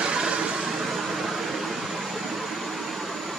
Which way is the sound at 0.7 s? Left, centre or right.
Centre.